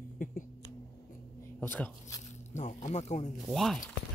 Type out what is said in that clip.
Let's go. No, I'm not going in there. Why?